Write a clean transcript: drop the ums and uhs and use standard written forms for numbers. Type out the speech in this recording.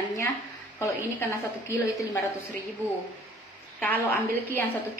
Kalau ini karena 1 kilo itu 500.000. Kalau ambil ki yang 1